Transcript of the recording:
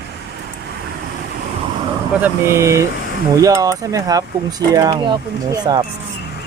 ก็จะมีหมูยอใช่ไหมครับ กุนเชียง หมูยอกุนเชียง หมูสับ ค่ะ